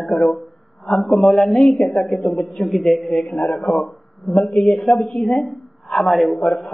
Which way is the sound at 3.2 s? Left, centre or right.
Left.